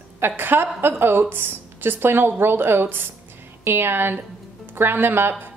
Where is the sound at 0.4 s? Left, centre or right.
Right.